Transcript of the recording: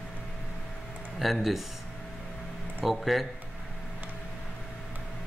and this. Okay.